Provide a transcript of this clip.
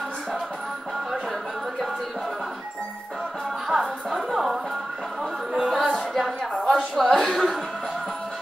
Moi, j'avais même pas capté les points. Ah, oh non. Moi, je suis dernière, alors. Oh, je suis.